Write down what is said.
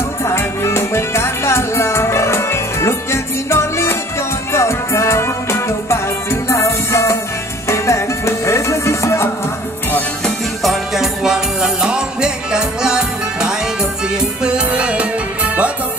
ทางอยู่เหมือนกันบ้านเรา ลุกจากที่นอนรีบจอนก่อนเขาเข้าป่าสีเหลาเขาไปแบกฟืน เอาพักผ่อนถึงตอนกลางวันละร้องเพลงดังลั่นใครกับเสียงปืนบ่ต้อง